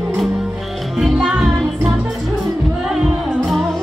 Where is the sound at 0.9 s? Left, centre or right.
Centre.